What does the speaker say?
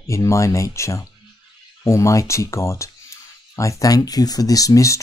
in my nature. Almighty God, I thank you for this mystery.